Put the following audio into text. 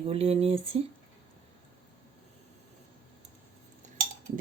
গুলিয়ে নিয়েছি।